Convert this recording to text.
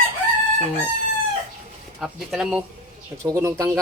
So update na lang mo. Nagsugod og tanggal.